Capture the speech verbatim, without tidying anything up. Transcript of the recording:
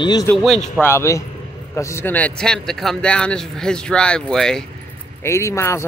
Use the winch probably, because he's gonna attempt to come down his, his driveway eighty miles.